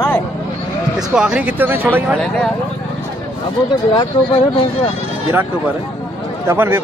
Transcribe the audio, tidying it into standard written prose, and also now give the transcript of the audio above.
इसको आखिरी कितने में छोड़ेंगे? अब वो तो ग्राहक के ऊपर है फैसला। ग्राहक के ऊपर है। तो अपन।